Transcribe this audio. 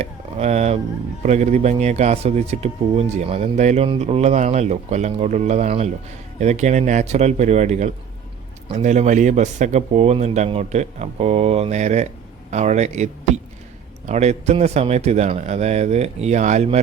പ്രകൃതി ഭംഗിയൊക്കെ ആസ്വദിച്ചിട്ട് പോവുകയും ചെയ്യാം. അതെന്തായാലും ഉള്ളതാണല്ലോ, കൊല്ലങ്കോടുള്ളതാണല്ലോ. ഇതൊക്കെയാണ് നാച്ചുറൽ പരിപാടികൾ. എന്തായാലും വലിയ ബസ്സൊക്കെ പോകുന്നുണ്ട് അങ്ങോട്ട്. അപ്പോൾ നേരെ അവിടെ എത്തി. അവിടെ എത്തുന്ന സമയത്ത് ഇതാണ്, അതായത് ഈ ആൽമരം.